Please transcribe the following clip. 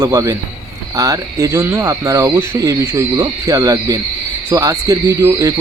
পাবেন। আর এজন্য আপনারা অবশ্যই এই বিষয়গুলো খেয়াল রাখবেন। সো আজকের ভিডিও এ।